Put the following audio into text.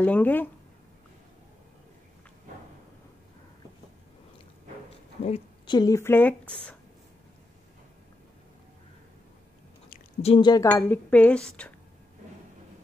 डालेंगे। Chilli flakes, ginger garlic paste.